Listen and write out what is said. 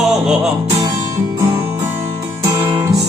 Холод.